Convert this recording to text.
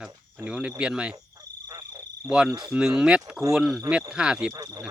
ครับอันนี้ผมได้เปลี่ยนใหม่ บอน1 เมตรคูณเมตร50นะ